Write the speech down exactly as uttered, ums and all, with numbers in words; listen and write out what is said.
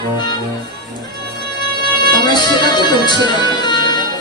আমরা সেবা তো করছি না।